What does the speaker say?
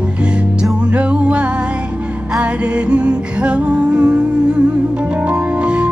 Don't know why I didn't come.